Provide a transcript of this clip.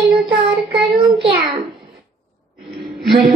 लूं तो और करूं क्या?